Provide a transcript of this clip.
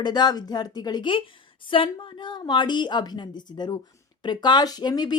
ಪಡೆದ ವಿದ್ಯಾರ್ಥಿಗಳಿಗೆ ಸನ್ಮಾನ ಮಾಡಿ ಅಭಿನಂದಿಸಿದರು. ಪ್ರಕಾಶ್, ಎಂಇಬಿ.